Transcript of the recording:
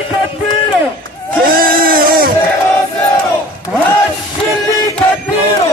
كديرو zéro، هادشي اللي كديرو.